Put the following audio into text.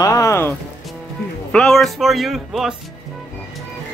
Wow. Flowers for you, boss.